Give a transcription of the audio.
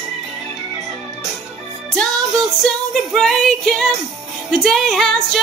Dawn will soon be breaking. The day has just.